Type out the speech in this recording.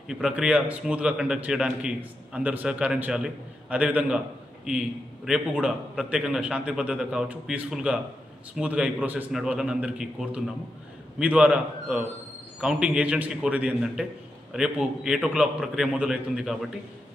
ఈ ప్రక్రియ స్మూత్గా కండక్ట్ చేయడానికి అందరూ సహకరించాలి. అదేవిధంగా ఈ రేపు కూడా ప్రత్యేకంగా శాంతి భద్రత కావచ్చు, పీస్ఫుల్గా స్మూత్గా ఈ ప్రాసెస్ నడవాలని అందరికీ కోరుతున్నాము. మీ ద్వారా కౌంటింగ్ ఏజెంట్స్కి కోరేది ఏంటంటే, రేపు 8 o'clock ప్రక్రియ మొదలవుతుంది కాబట్టి.